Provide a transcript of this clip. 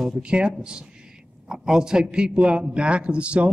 The campus. I'll take people out in back of the cell.